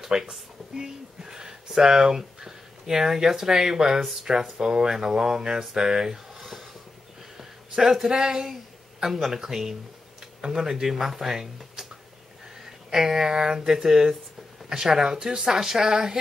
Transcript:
Twix. So, yeah, yesterday was stressful and a long ass day. So today, I'm gonna clean. I'm gonna do my thing. And this is a shout out to Sasha.